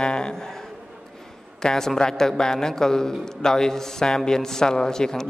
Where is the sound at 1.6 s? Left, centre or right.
Centre.